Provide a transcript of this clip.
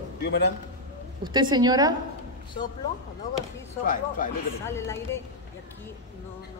You, madam? ¿Usted, señora? Soplo, cuando hago así, soplo, Try, look at it. Sale el aire y aquí no.